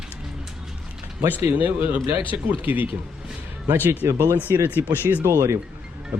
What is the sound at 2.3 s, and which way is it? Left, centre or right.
Speech, right.